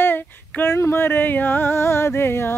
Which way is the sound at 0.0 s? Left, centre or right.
Left.